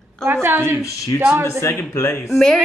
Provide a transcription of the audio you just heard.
$5,000. Steve shoots into second place.